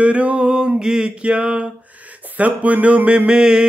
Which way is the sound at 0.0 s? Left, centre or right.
Right.